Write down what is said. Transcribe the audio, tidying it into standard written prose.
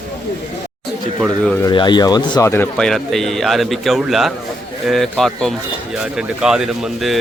இப்பொழுது ஐயா வந்து சாதனை பயணத்தை ஆரம்பிக்க உள்ளார். பார்ப்போம். ஐயா ரெண்டு காதிலும் வந்து.